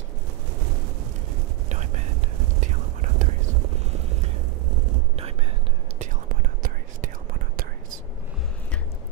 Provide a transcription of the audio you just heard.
Neumann TLM 103s. Neumann TLM 103s, TLM 103s.